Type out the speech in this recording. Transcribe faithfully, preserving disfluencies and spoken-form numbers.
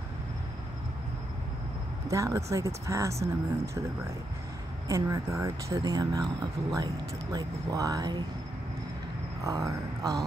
That looks like it's passing the moon to the right in regard to the amount of light. Like, why are all